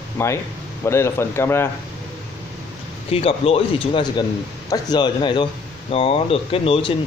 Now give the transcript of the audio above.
Máy và đây là phần camera. Khi gặp lỗi thì chúng ta chỉ cần tách rời thế này thôi. Nó được kết nối trên.